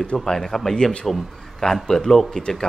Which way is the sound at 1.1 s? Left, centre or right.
Centre.